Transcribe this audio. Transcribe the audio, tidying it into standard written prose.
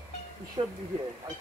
He should be here. I